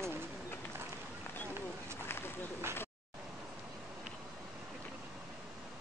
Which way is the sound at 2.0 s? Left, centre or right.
Left.